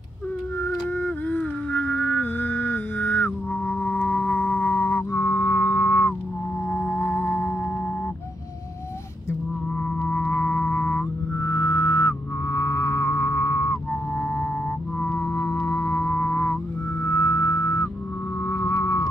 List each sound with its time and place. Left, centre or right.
0.6 s a sound: left
6.7 s music: left
10.0 s music: left
14.1 s music: centre
15.0 s music: left
15.6 s music: left